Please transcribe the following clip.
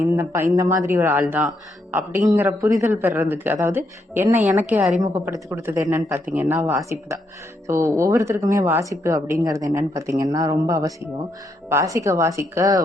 இந்த மாதிரி ஒரு ஆள் தான் அப்படிங்கிற புரிதல் பெறதுக்கு, அதாவது என்ன எனக்கே அறிமுகப்படுத்தி கொடுத்தது என்னன்னு பார்த்தீங்கன்னா வாசிப்பு தான். ஸோ ஒவ்வொருத்தருக்குமே வாசிப்பு அப்படிங்கிறது என்னன்னு பார்த்தீங்கன்னா ரொம்ப அவசியம். வாசிக்க வாசிக்க.